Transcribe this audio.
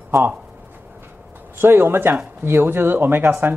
好，所以我们讲油就是 Omega 3。